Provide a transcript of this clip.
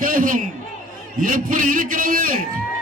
எப்படி இருக்கிறது?